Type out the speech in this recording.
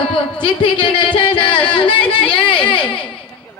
चिट्ठी केने छै ने, सुनै छियै?